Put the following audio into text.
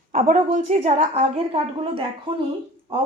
আবারও বলছি, যারা আগের কার্ডগুলো দেখোনি।